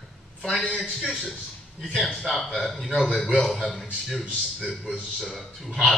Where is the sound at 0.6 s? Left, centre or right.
Left.